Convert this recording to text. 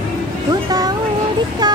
Ku tahu di.